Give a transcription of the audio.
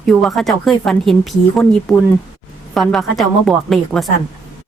อยู่ว่าเขาเจ้าเคยฝันเห็นผีคนญี่ปุ่น ฝันว่าเขาเจ้ามาบอกเลขว่าซั่น